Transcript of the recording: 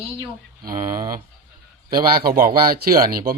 อยู่ อ๋อแต่ว่าเขาบอกว่าเชื่อนี่บ่